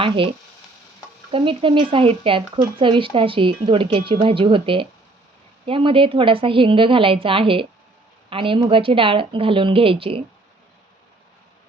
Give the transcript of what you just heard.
आहे. कमीत कमी साहित्यात खूप चविष्ट अशी दोडक्याची भाजी होते. यामध्ये थोडासा हिंग घालायचा आहे आणि मुगाची डाळ घालून घ्यायची.